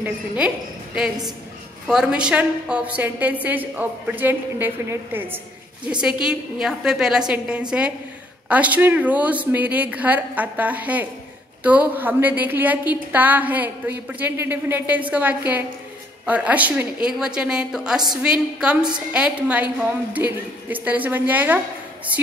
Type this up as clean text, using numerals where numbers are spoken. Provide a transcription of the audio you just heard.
Indefinite tense. Formation of sentences of present indefinite tense. जैसे कि यहाँ पे पहला सेंटेंस है, अश्विन रोज मेरे घर आता है। तो हमने देख लिया कि ता है तो ये present indefinite tense का वाक्य है, और अश्विन एक वचन है तो Ashwin comes at my home daily, इस तरह से बन जाएगा।